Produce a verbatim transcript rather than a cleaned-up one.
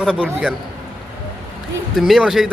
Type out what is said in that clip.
কথা বলবি কেন? তুই মেয়ে মানুষ এই।